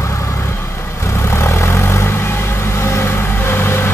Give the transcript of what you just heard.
(no speech)